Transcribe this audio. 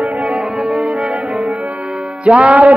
चार।